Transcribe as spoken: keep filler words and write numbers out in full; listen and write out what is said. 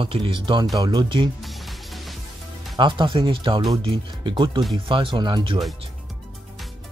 Until it's done downloading. After finish downloading, we go to the files on Android.